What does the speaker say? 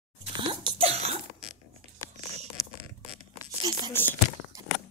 あ、来た。